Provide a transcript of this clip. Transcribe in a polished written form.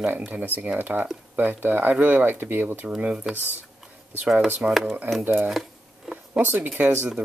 Antenna sticking on the top. But I'd really like to be able to remove this wireless module, and mostly because of the